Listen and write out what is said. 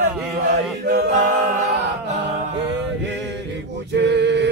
Iya inovava iri kuchema.